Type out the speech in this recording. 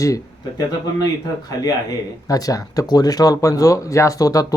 तर त्याचा पण ना इथं खाली आहे. अच्छा, तर कोलेस्ट्रॉल पण जो जास्त होता तो.